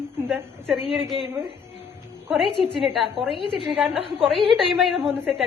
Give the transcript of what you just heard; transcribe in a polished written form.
എന്താ ചെറിയൊരു ഗെയിം. കൊറേ ചിരിച്ചിട്ടാ, കൊറേ ചിരിച്ചിന്. കാരണം കൊറേ ടൈമായി നമ്മ ഒന്ന് സെറ്റ്.